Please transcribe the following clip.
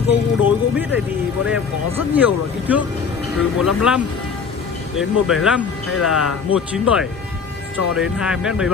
Câu đối gỗ mít này thì bọn em có rất nhiều loại kích thước, từ 155 đến 175 hay là 197 cho đến 2m17.